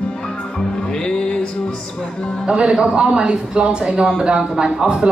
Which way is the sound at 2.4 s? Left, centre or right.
Right.